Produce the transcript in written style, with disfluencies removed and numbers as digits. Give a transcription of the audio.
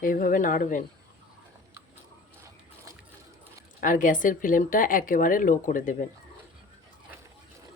এইভাবে নাড়বেন আর গ্যাসের ফ্লেমটা একেবারে লো করে দেবেন।